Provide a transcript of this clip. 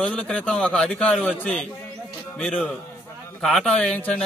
రోజుల క్రితం ఒక అధికారి వచ్చి మీరు కాటా వేయించండి.